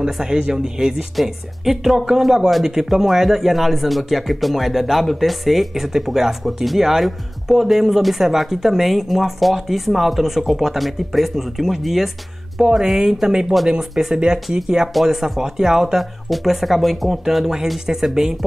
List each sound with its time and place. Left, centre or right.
0.0 s speech: centre
1.1 s speech: centre
15.0 s speech: centre